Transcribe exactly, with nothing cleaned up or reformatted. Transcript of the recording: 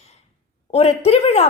ஒரு திருவிழா.